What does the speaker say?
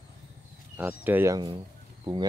Ada yang bunga.